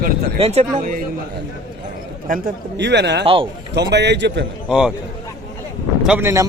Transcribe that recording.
ఏం చెప్పినా? ఎంత? ఇవేనా? అవు. 95 చెప్పాను. ఓకే, చెప్పు నీ నెంబర్.